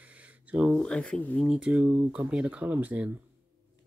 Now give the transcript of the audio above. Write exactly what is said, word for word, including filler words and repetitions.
So I think we need to compare the columns then.